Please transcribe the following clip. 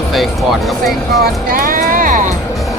ใส่ขอดครับผม ใส่กอดจ้า